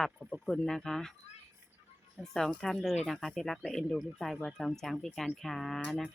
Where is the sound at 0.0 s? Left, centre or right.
Centre.